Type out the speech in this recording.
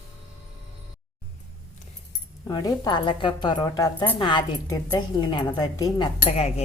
ನೋಡಿ, ಪಾಲಕ ಪರೋಟ ಅಂತ ನಾದಿಟ್ಟಿದ್ದ ಹಿಂಗೆ ನೆನೆದೈತಿ, ಮೆತ್ತಗಾಗಿ.